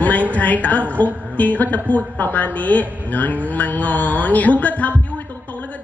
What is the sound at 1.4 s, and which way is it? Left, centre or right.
A woman's voice, left.